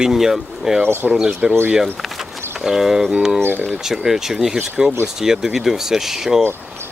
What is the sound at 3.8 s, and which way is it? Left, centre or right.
Speech, centre.